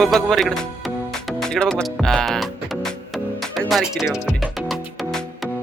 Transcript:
बघ बरं इकडं, इकडं बघ बरं. हा, लयच बारीक केली बघ तुझी.